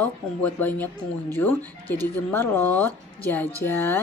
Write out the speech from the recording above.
Membuat banyak pengunjung jadi gemar loh jajan.